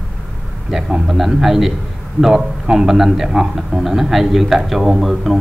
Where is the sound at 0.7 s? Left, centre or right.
Centre.